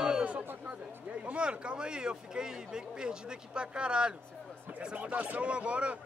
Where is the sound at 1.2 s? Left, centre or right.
Right.